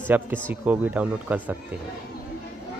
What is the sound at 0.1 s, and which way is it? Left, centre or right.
Speech, centre.